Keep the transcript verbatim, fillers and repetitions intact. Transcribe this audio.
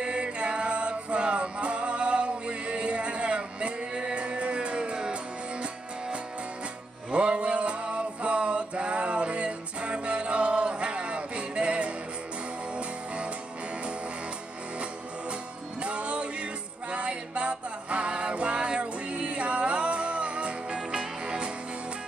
Out from all we have missed, or we'll all fall down in terminal happiness. No use crying about the high wire we are on.